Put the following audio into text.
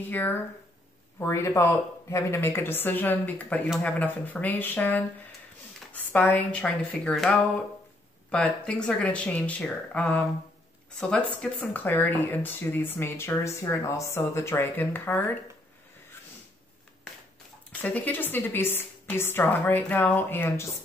Here, worried about having to make a decision, but you don't have enough information. Spying, trying to figure it out, but things are going to change here. So let's get some clarity into these majors here and also the dragon card. So I think you just need to be strong right now and just